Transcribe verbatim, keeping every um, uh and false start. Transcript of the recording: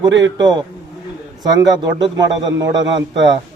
ಗುರಿ ಇಟ್ಟು ಸಂಘ ದೊಡ್ಡದು ಮಾಡೋದನ್ನು ನೋಡೋಣ ಅಂತ.